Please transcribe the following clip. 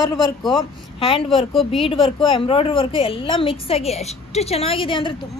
Work, hand work, bead work, embroidery work ಎಲ್ಲ mix ಆಗಿ ಎಷ್ಟು ಚೆನ್ನಾಗಿದೆ ಅಂದರೆ ತುಂಬ.